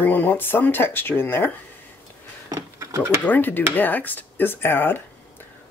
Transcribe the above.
Everyone wants some texture in there. What we're going to do next is add